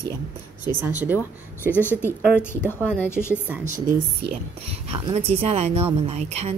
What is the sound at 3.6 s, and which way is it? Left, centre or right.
A woman's voice, right.